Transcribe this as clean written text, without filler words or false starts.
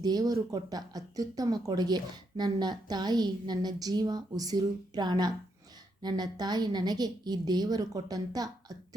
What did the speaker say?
ದೇವರು ಕೊಟ್ಟ ಅತ್ಯುತ್ತಮ ಕೊಡುಗೆ. ನನ್ನ ತಾಯಿ ನನ್ನ ಜೀವ, ಉಸಿರು, ಪ್ರಾಣ. ನನ್ನ ತಾಯಿ ನನಗೆ ಈ ದೇವರು ಕೊಟ್ಟಂಥ.